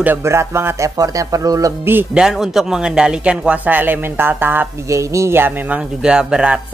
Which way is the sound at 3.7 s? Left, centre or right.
Right.